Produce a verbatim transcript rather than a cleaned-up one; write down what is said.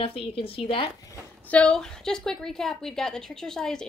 Enough that you can see that. So just quick recap, we've got the Trixercise.